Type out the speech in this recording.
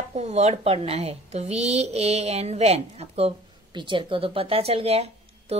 आपको वर्ड पढ़ना है तो VAN van, आपको पिक्चर को तो पता चल गया। तो।